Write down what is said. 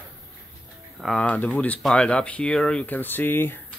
The wood is piled up here, you can see.